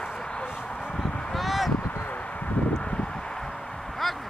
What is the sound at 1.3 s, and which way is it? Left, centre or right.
Honk, centre.